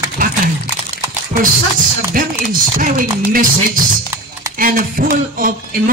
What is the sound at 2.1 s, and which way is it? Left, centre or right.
A man's voice, right.